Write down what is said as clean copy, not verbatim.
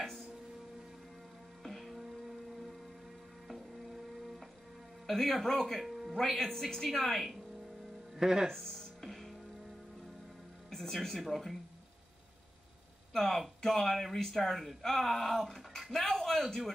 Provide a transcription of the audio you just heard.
Yes. I think I broke it right at 69. Yes. Is it seriously broken? Oh god, I restarted it. Oh, now I'll do it.